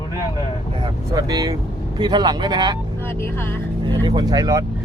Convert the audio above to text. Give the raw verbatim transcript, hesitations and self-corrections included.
รู้เรื่องเลย นะครับสวัสดีพี่ท่านหลังด้วยนะฮะ สวัสดีค่ะ มีคนใช้รถ